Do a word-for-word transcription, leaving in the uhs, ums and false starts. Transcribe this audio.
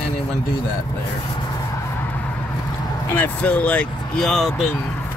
Anyone do that there. And I feel like y'all been.